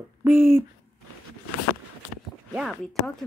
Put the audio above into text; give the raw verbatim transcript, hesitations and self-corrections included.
Beep. Yeah, we talking.